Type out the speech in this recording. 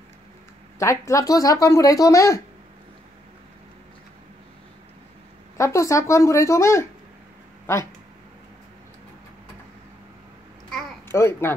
จ๋า รับโทรศัพท์ก่อน ผู้ใดโทรมา รับโทรศัพท์ก่อน ผู้ใดโทรมา ไป เอ้ย นั่น